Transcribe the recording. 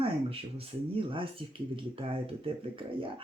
Знаємо, що восени ластівки відлітають у теплі края.